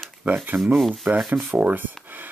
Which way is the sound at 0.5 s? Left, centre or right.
Right.